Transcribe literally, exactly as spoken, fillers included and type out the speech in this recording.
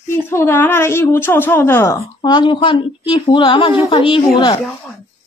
衣臭的，阿嬷的衣服臭臭的，我要去换衣服了，阿嬷去换衣服了。不要换。